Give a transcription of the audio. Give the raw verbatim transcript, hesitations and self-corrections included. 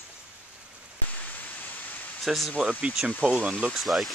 So this is what a beach in Poland looks like.